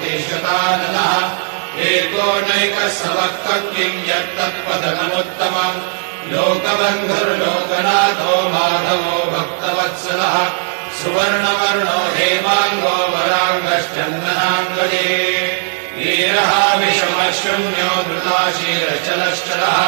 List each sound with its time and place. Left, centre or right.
0.3 s mantra: left
16.3 s chant: centre
17.6 s mantra: left